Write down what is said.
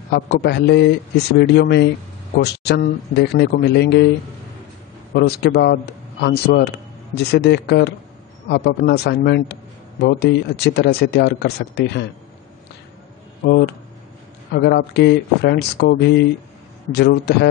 आपको पहले इस वीडियो में क्वेश्चन देखने को मिलेंगे और उसके बाद आंसर, जिसे देखकर आप अपना असाइनमेंट बहुत ही अच्छी तरह से तैयार कर सकते हैं। और अगर आपके फ्रेंड्स को भी ज़रूरत है।